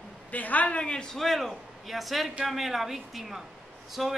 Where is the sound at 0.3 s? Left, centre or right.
Left.